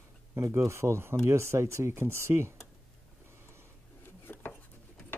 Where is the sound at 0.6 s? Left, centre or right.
Right.